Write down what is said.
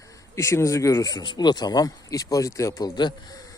İşinizi görürsünüz. Bu da tamam. İç bağcık da yapıldı.